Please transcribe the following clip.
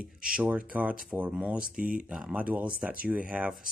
shortcut for most the modules that you have.